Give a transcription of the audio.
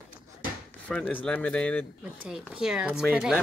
Front is laminated. With tape. Here, homemade.